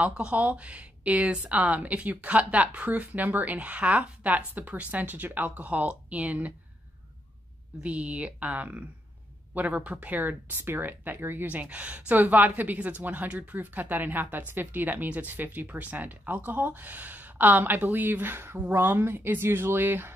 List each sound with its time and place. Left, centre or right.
0.0 s speech: right
7.8 s speech: right
11.5 s speech: right